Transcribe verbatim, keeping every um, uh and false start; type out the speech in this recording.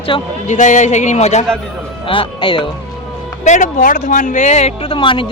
চ, যেটাই যাই সেখানেই মজা। হ্যাঁ, এই দেখো, এটা বর্ধমান বে, একটু তো মানে।